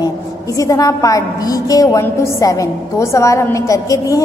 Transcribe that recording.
इसी तरह part B के 1 to 7 दो सवाल हमने करके दिए हैं।